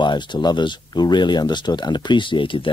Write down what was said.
Wives to lovers who really understood and appreciated their